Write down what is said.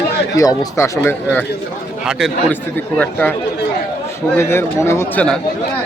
কি অবস্থা আসলে, হাটের পরিস্থিতি খুব একটা সুবিধের মনে হচ্ছে না।